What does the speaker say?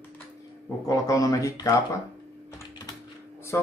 Vou colocar o nome aqui capa. Só.